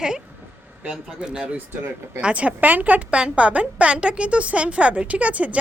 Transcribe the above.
Pant থাকবে narrow স্টাইলের একটা প্যান্ট। আচ্ছা, প্যান্ট কাট প্যান্ট পাবেন, প্যান্টটা কিন্তু সেম ফ্যাব্রিক, ঠিক আছে?